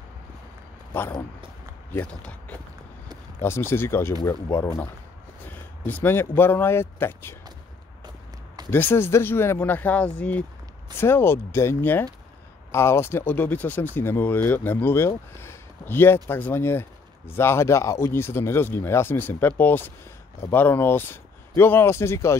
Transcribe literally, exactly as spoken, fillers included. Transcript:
Baron. Je to tak. Já jsem si říkal, že bude u barona. Nicméně u barona je teď. Kde se zdržuje nebo nachází celodenně a vlastně od doby, co jsem s ní nemluvil, nemluvil, je takzvaně záhada a od ní se to nedozvíme. Já si myslím Pepos, Baronos. Jo, ona vlastně říkala,